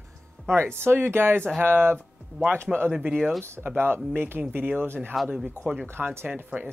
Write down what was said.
All right, so you guys have watched my other videos about making videos and how to record your content for